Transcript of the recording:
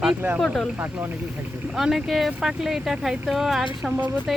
পটল। পাকলে অনেকেই খাইতো, অনেকে পাকলে এটা খাইতো। আর সম্ভবত।